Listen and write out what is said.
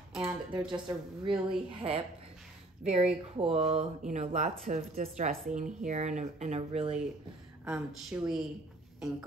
And they're just a really hip, very cool, you know, lots of distressing here and a really chewy ankle.